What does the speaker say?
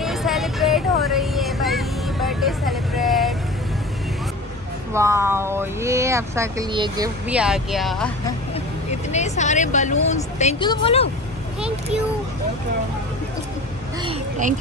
Celebrate हो रही है भाई, birthday celebrate. Wow, ये अक्सा के लिए गिफ्ट भी आ गया। इतने सारे balloons. Thank you तो बोलो। Thank you. Thank.